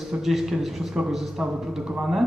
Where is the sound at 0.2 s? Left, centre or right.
Centre.